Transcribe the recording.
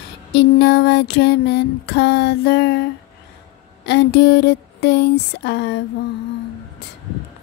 You know I dream in color and do the things I want.